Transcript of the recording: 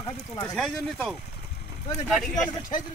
সেই জন্যই তো।